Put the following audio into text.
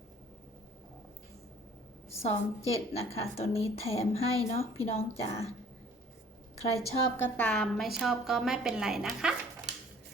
27นะคะ ตัวนี้แถมให้เนาะพี่น้องจ๋า ใครชอบก็ตามไม่ชอบก็ไม่เป็นไรนะคะ